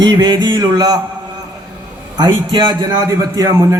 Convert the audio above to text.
ഈ വേദിയിലുള്ള ഐക്യ ജനാധിപത്യ മുന്നണി.